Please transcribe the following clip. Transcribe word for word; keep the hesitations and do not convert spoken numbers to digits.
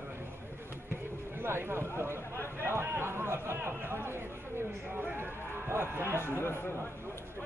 Ima, ima. tri šezdeset sedam.